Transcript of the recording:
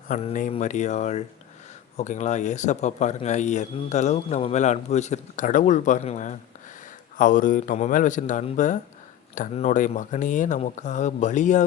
அன்னை மரியாள். ஓகேங்களா? ஏசப்பா பாருங்கள் எந்த அளவுக்கு நம்ம மேலே அன்பு வச்சிருந்த கடவுள் பாருங்களேன், அவர் நம்ம மேலே வச்சுருந்த அன்பை தன்னுடைய மகனையே நமக்காக பலியாக.